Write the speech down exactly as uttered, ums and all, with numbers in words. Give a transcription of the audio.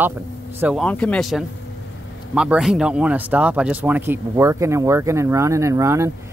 So on commission, my brain don't want to stop. I just want to keep working and working and running and running.